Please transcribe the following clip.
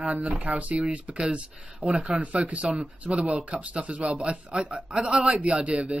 And the Macau series, because I want to kind of focus on some other World Cup stuff as well. But I like the idea of this.